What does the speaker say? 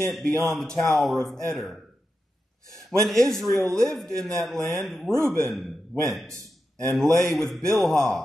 Beyond the tower of Eder. When Israel lived in that land, Reuben went and lay with Bilhah,